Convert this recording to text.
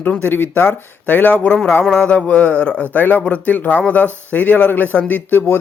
என்றும் தெரிவித்தார். தைலாபுரத்தில் ராமதாஸ் செய்தியாளர்களை சந்தித்த போது.